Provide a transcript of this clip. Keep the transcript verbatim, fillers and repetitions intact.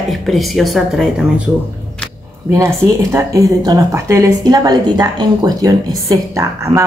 Es preciosa, trae también su... Viene así, esta es de tonos pasteles y la paletita en cuestión es esta, amamos.